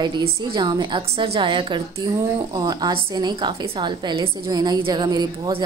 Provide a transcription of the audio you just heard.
GIDC, जहाँ मैं अक्सर जाया करती हूँ और आज से नहीं काफ़ी साल पहले से जो है ना ये जगह मेरी बहुत।